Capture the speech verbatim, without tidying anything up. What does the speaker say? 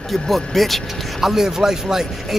Your book, bitch. I live life like ain't.